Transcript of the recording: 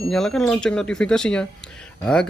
Nyalakan lonceng notifikasinya agar